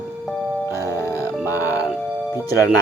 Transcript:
มาพิจารณา